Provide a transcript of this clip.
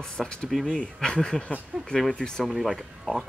Sucks to be me. Because I went through so many like awkward.